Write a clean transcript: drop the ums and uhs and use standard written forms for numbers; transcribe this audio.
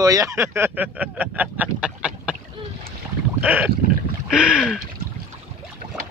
Kuya.